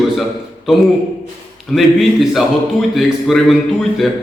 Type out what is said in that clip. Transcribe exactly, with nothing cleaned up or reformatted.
Тому не бійтеся, готуйте, експериментуйте.